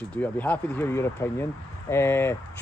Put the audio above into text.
Do. I'll be happy to hear your opinion.